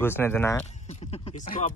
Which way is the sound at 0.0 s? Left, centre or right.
Centre.